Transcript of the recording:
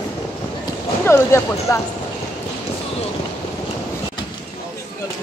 Níjọ́ ló dé airport last?